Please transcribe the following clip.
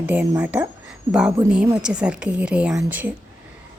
అనమాట. బాబు నేమ్ వచ్చేసరికి రేయాంష్.